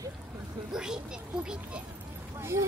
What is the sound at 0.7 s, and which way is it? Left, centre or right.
Speech, centre.